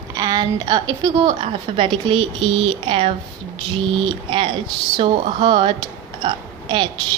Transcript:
And if you go alphabetically, E, F, G, H, so hurt, H.